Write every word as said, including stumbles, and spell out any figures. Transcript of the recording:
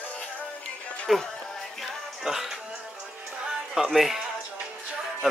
Mm. Uh, help me.